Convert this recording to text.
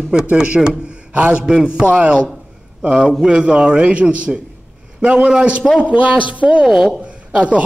Petition has been filed with our agency. Now, when I spoke last fall at the